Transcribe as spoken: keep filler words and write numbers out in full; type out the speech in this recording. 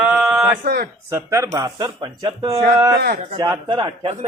पासष्ट. सत्तर, बहात्तर, पंच्याहत्तर, शहात्तर, अठ्याहत्तर.